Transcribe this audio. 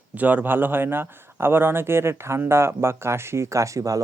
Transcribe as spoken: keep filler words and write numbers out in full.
জ্বর ভালো হয় না। আবার অনেকের ঠান্ডা বা কাশি কাশি ভালো।